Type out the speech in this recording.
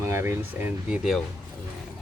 Mga reels and video. Ayan.